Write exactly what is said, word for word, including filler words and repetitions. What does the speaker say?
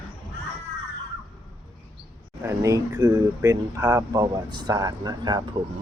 อันนี้คือเป็นภาพประวัติศาสตร์นะครับผม